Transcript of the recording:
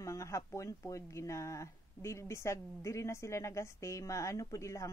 Mga Hapon pod gina bisag diri na sila nagastay, maano pod ilahang.